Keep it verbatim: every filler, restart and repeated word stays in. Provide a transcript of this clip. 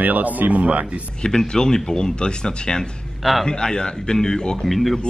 Hele Simon waard is. Je bent wel niet blond, dat is net schijnt. Ah. Ah ja, ik ben nu ook minder blond.